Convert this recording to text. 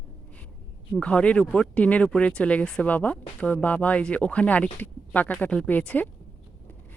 ঘরের উপর টিনের উপরে চলে গেছে বাবা। তো বাবা এই যে ওখানে আরেকটি পাকা কাঁঠাল পেয়েছে।